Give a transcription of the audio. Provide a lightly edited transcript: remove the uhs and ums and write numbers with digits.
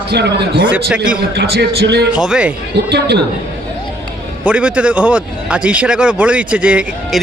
সেভটা কি হবে? অত্যন্ত পরিবর্তিত হবো। আচ্ছা, ইশারা করে বলে দিচ্ছে যে।